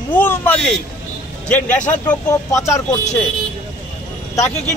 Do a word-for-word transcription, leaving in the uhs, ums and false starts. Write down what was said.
মূল মালিক যে নেশাদ্রব্য পাচার করছে তাকে কিন্তু।